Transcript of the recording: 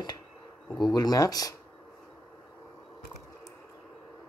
Google Maps.